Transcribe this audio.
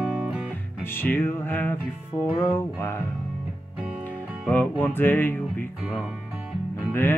and she'll have you for a while. But one day you'll be grown, and then.